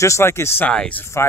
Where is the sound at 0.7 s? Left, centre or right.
Left.